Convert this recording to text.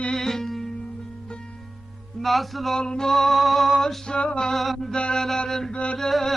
Nasıl olmuşsun derelerin bölü.